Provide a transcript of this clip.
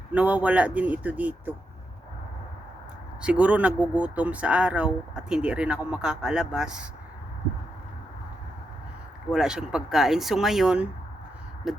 Nawawala din ito dito. Siguro nagugutom sa araw at hindi rin ako makakalabas. Wala siyang pagkain. So ngayon,